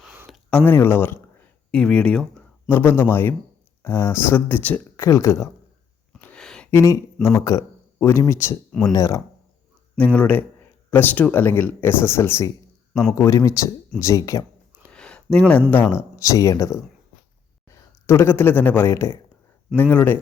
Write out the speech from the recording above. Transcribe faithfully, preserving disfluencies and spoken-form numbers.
അങ്ങനെയുള്ളവർ ഈ വീഡിയോ നിർബന്ധമായും ആ, ശ്രദ്ധിച്ച് കേൾക്കുക. ഇനി നമുക്ക് ഒരുമിച്ച് മുന്നേറാം. നിങ്ങളുടെ പ്ലസ് ടു അല്ലെങ്കിൽ S S L C നമുക്ക് ഒരുമിച്ച് ജയിക്കാം. നിങ്ങൾ എന്താണ് ചെയ്യേണ്ടത്? തുടക്കത്തിൽ തന്നെ പറയട്ടെ, നിങ്ങളുടെ.